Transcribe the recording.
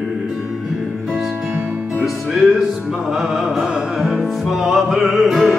This is my Father.